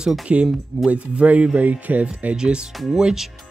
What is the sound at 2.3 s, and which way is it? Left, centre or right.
Speech, right.